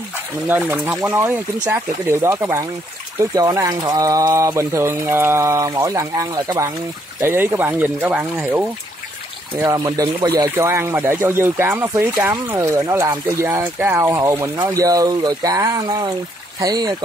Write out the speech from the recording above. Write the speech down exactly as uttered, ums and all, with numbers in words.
Mình nên mình không có nói chính xác được cái điều đó. Các bạn cứ cho nó ăn uh, bình thường, uh, mỗi lần ăn là các bạn để ý, các bạn nhìn, các bạn hiểu. Thì uh, mình đừng có bao giờ cho ăn mà để cho dư cám, nó phí cám rồi nó làm cho cái ao hồ mình nó dơ, rồi cá nó thấy.